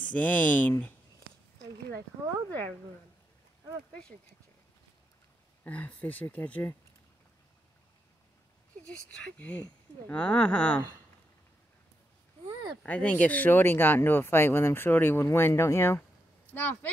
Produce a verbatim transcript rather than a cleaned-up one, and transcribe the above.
Insane. So he's like, hello there, everyone. I'm a fisher catcher. Uh, fisher catcher. He just tried. Uh-huh. Yeah, I think if Shorty got into a fight with him, Shorty would win, don't you? No,